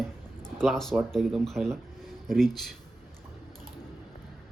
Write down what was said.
Class वाटतं एकदम खायला, रिच.